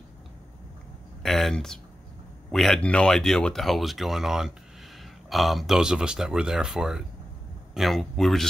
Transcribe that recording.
And we had no idea what the hell was going on. Those of us that were there for it, you know, we were just